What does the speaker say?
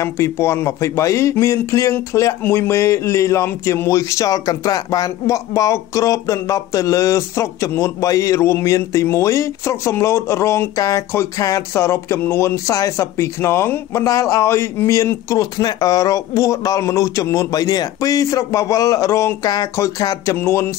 2023 មានភ្លៀងធ្លាក់មួយមេលាយឡំជាមួយខ្យល់កន្ត្រាក់បានបក់បោកគ្របដណ្ដប់ទៅលើស្រុកចំនួន3 រួមមានទី1 ស្រុកសំឡូតរងការខូចខាតសរុបចំនួន42ខ្នង បណ្ដាលឲ្យមានគ្រោះថ្នាក់របួសដល់មនុស្សចំនួន3នាក់។ 2 ស្រុកបាវិលរងការខូចខាតចំនួន